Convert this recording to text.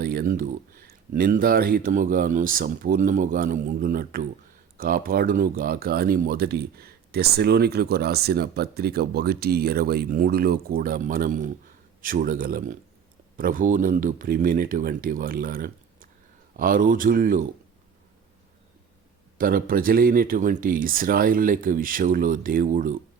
యందు నిందారహితముగాను సంపూర్ణముగాను ఉండునట్లు కాపాడునుగాక అని మొదటి తెస్సలోనికలకు రాసిన పత్రిక 1:23లో కూడా మనము చూడగలము. ప్రభువునందు ప్రియమైనటువంటి వాళ్ళారా, ఆ రోజుల్లో తన ప్రజలైనటువంటి ఇశ్రాయేలుల యొక్క విషయంలో దేవుడు